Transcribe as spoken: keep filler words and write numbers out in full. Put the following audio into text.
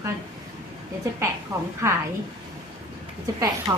กัน เดี๋ยวจะแปะของขาย เดี๋ยวจะแปะของ